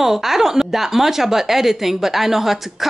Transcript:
I don't know that much about editing, but I know how to cut.